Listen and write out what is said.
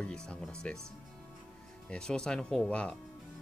いいサングラスです。詳細の方は